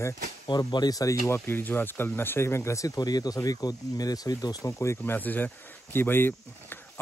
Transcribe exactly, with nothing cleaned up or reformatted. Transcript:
है और बड़ी सारी युवा पीढ़ी जो आजकल नशे में ग्रसित हो रही है। तो सभी को, मेरे सभी दोस्तों को एक मैसेज है कि भाई।